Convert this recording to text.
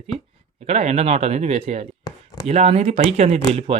ఇక్కడ ఎండ నాట్ అనేది వేసేయాలి. ఇలా అనేది పైకి అనేది వెళ్ళిపోవాలి.